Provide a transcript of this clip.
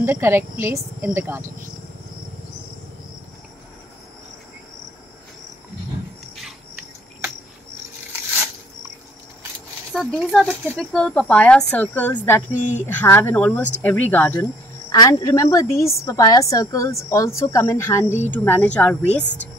In the correct place in the garden. So these are the typical papaya circles that we have in almost every garden. And remember, these papaya circles also come in handy to manage our waste.